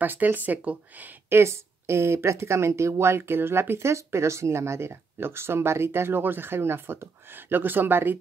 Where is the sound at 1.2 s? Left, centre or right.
Right.